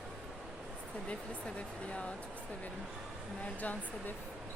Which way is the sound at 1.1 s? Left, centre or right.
Centre.